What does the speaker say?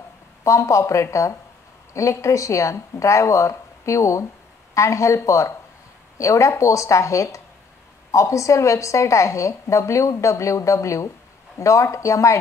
Pump operator, electrician, driver, peon and helper एवढ्या post आहेत. Official website आहे www.mid.